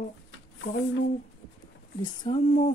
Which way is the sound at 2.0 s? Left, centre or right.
Left.